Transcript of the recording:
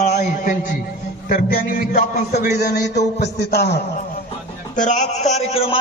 आहे त्यांची, तर त्यानिमित्त आपण सगळेजण इथं उपस्थित आहात. तर आज कार्यक्रम.